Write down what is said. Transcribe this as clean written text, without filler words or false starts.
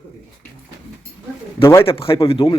Давайте хай повідомлять.